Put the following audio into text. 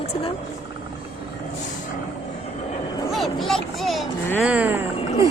মুছে দাও। হেভি লাগছে। হ্যাঁ।